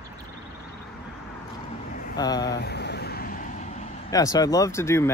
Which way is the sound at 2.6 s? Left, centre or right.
Left.